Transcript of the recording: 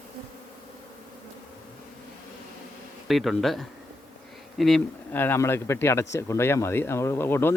ണ്ട്. ഇനിയും നമ്മൾ പെട്ടി അടച്ച് കൊണ്ടുപോയാൽ മതി. നമ്മൾ കൊണ്ടുവന്ന്.